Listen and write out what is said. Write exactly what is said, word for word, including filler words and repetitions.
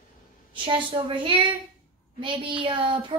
Chest over here. Maybe uh, purple.